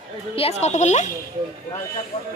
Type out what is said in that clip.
পেঁয়াজ কত বললে?